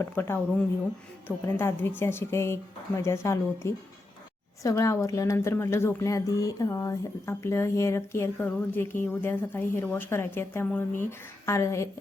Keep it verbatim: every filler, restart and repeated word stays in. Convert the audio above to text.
पटपट आवरून घेऊ. तोपर्यंत आद्विकची अशी काही एक मजा चालू होती. सगळं आवरलं. नंतर म्हटलं झोपण्याआधी आपलं हेअर केअर करू, जे की उद्या सकाळी हेअर वॉश करायचे आहेत. त्यामुळे मी आर.